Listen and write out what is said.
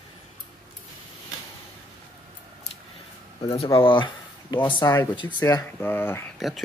Bây giờ em sẽ vào đo size của chiếc xe và test.